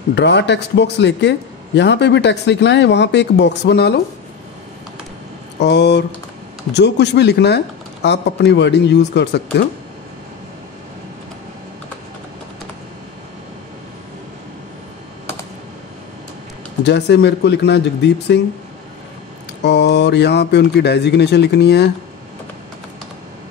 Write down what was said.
Draw text box लेके यहाँ पे भी टेक्स्ट लिखना है, वहाँ पे एक बॉक्स बना लो और जो कुछ भी लिखना है आप अपनी वर्डिंग यूज़ कर सकते हो। जैसे मेरे को लिखना है जगदीप सिंह और यहाँ पे उनकी डेजिग्नेशन लिखनी है।